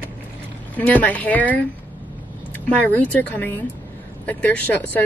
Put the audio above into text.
And then my hair, my roots are coming. Like they're so